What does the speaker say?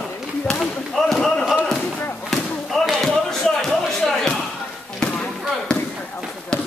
Hana, Hana, Hana. Hana, other side, other side.